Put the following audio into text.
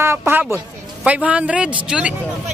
Pahabol? 500, student.